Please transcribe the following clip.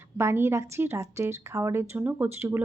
বানিয়ে রাখছি রাত্রের খাবারের জন্য কচুরিগুলো।